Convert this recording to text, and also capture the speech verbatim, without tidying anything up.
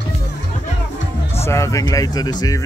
Serving later this evening.